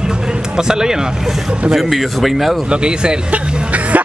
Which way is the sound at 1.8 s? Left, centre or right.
Centre.